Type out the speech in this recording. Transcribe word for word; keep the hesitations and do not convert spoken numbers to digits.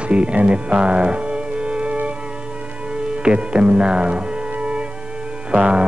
See any fire. Get them now. Fire.